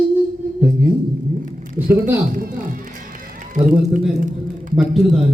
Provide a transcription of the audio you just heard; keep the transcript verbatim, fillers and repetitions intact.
Thank you. ഇഷ്ടപ്പെട്ടാ? അതുപോലെ തന്നെ മറ്റൊരു താരം.